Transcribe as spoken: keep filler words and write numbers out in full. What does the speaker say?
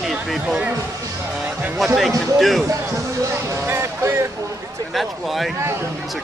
These people uh, and what they can do. Uh, and that's why it's a